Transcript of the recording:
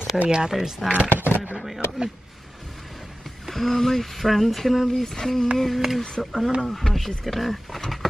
So yeah, there's that. I brought my own. My friend's gonna be staying here, so I don't know how she's gonna.